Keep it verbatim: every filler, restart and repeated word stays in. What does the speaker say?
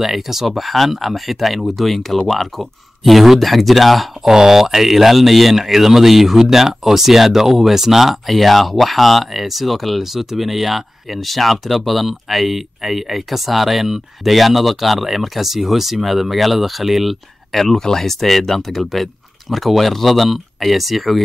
Ay ka soo baxaan ama xitaa in waddooyinka lagu arko. Yahuudda xag jir ah oo ay ilaalinayeen ciidamada Yuhuudda oo si aada u hubeysnaa ayaa waxaa sidoo kale lasoo tabinayaa in shacab tiro badan ay ay ay ka saareen deegaanada qaar ee markaasi hoos yimaada magaalada Khaliil ee dhulka la haysta ee Daanta Galbeed. Marka weeraradan ayaa sii xoogay.